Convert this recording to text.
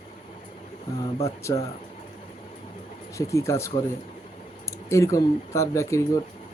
বাচ্চা, সে কী কাজ করে, এরকম তার ব্যাক রেকর্ড।